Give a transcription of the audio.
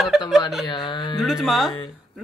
샀단 말이야. 누르지 마.